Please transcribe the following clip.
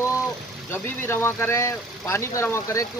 जब भी रवा करें पानी पे रवा करें।